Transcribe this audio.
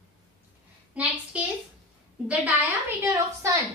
Next case, the diameter of sun.